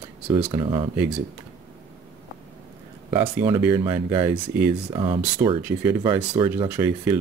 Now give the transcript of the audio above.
So it's gonna exit. Last thing you want to bear in mind, guys, is storage. If your device storage is actually filled